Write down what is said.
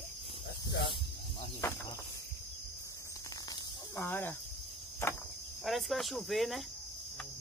Vai tirar. Tomara. Parece que vai chover, né?